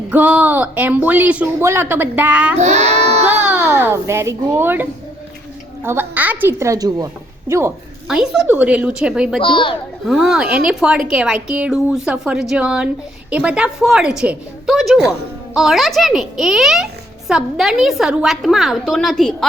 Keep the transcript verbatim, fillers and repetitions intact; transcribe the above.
ગ એમ બોલીશું. બોલો તો બધા, ગ. Very good. હવે આ ચિત્ર જુઓ. જુઓ, અહીં શું દોરેલું છે ભાઈ બધું? હા, એને ફળ કહેવાય. કેળું, સફરજન, એ બધા ફળ છે. તો જુઓ, અળ છે ને એ શબ્દની શરૂઆતમાં આવતો નથી.